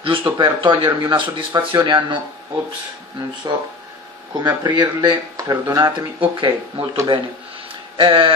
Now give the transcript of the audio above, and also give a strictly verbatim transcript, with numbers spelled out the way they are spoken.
Giusto per togliermi una soddisfazione, hanno, ops, non so come aprirle, perdonatemi, ok, molto bene. Eh,